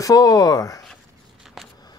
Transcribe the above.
4.